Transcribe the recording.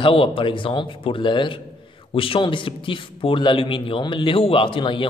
الهواء par exemple pour l'air، وال champ descriptif pour l'aluminium اللي هو عطينا اياه.